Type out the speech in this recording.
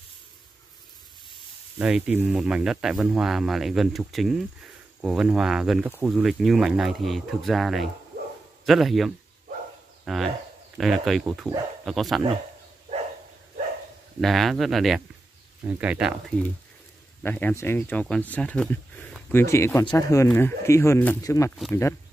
Đây, tìm một mảnh đất tại Vân Hòa mà lại gần trục chính của Vân Hòa, gần các khu du lịch như mảnh này thì thực ra này rất là hiếm. Đấy, đây là cây cổ thụ đã có sẵn rồi, đá rất là đẹp. Cải tạo thì đây em sẽ cho quan sát hơn, quý anh chị quan sát hơn, kỹ hơn đằng trước mặt của mảnh đất.